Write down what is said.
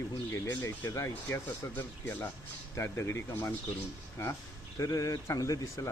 होऊन गेलेले आहे. त्याचा इतिहास असा जर केला त्या दगडी कमान करून, हां, तर चांगलं दिसेल.